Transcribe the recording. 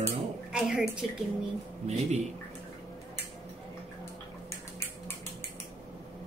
Don't know. I heard chicken wing. Maybe.